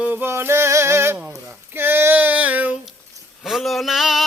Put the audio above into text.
ভুবনে কেউ হলো না।